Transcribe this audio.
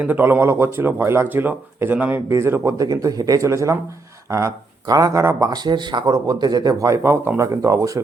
কিন্তু টলমলো করছিল, ভয় লাগছিল, এই জন্য আমি ব্রিজের উপর দিয়ে কিন্তু হেঁটেই চলেছিলাম। কারা কারা বাঁশের সাঁকোর উপর দিয়ে যেতে ভয় পাও তোমরা কিন্তু অবশ্যই।